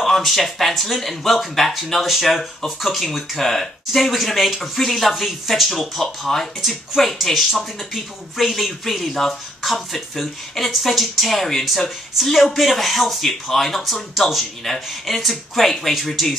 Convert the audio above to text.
I'm Chef Bancelin and welcome back to another show of Cooking with Kurt. Today we're going to make a really lovely vegetable pot pie. It's a great dish, something that people really, really love, comfort food, and it's vegetarian, so it's a little bit of a healthier pie, not so indulgent, you know, and it's a great way to reduce